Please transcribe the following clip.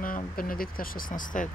Na Benedykta XVI.